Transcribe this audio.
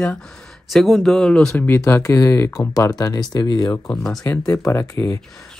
Segundo, los invito a que compartan este video con más gente para que